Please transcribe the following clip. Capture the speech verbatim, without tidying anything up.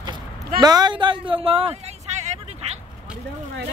Đây, đây đường mà. Anh sai em nó đi thẳng. Đi đâu này.